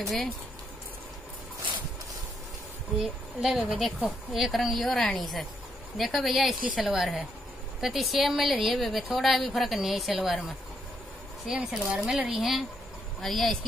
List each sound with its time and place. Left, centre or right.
3.0 s speech: centre
3.7 s a woman's voice: centre